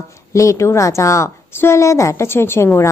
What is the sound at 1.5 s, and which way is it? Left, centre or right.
A woman's voice, left.